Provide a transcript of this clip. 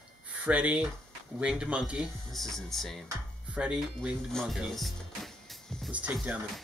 Freddy Winged Monkey. This is insane. Freddy Winged Monkeys. Let's take down the